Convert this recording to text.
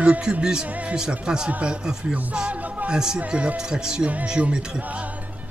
Le cubisme fut sa principale influence, ainsi que l'abstraction géométrique.